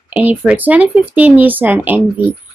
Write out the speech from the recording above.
And if your 2015 Nissan NV